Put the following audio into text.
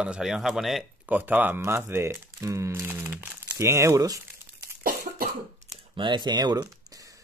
Cuando salió en japonés costaba más de 100 euros. Más de 100 euros.